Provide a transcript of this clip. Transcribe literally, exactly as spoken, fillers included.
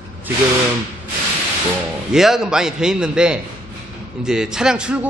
지금 뭐 예약은 많이 돼 있는데 이제 차량 출고.